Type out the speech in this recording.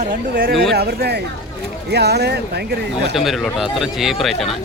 150 രൂപ കേട്ടോ. അത്ര ചീപ്പ് റേറ്റാണ്.